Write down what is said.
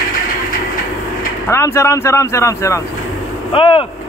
आराम से आराम से आराम से आराम से आराम से। ओ।